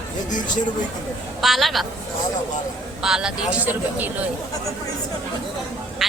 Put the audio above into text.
हे 150 रुपये किलो. पाला का? पाला, पाला. पाला 150 रुपये किलो आहे.